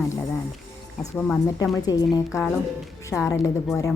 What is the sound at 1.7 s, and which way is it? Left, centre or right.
A woman's voice, centre.